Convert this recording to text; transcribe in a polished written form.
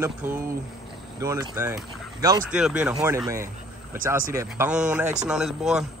The pool, doing his thing. Ghost still being a horny man. But you all see that bone action on this boy?